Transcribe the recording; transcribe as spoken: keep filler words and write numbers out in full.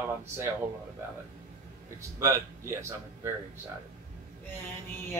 Allowed to say a whole lot about it. But yes, I'm very excited. Any